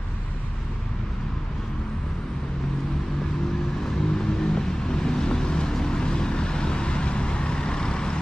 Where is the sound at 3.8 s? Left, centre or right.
Centre.